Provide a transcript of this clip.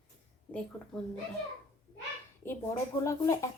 দেখুন বন্ধুরা, এই বড় গোলাগুলো।